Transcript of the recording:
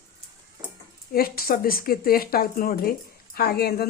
ಎಷ್ಟು ಸಬ್ಬಿಸ್ಕಿತ್ತು ಎಷ್ಟಾಗುತ್ತೆ ನೋಡ್ರಿ. ಹಾಗೆ ಅಂದ್ರೆ.